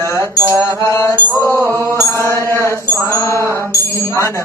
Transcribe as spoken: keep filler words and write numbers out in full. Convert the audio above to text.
हरो हर स्वामी। मन।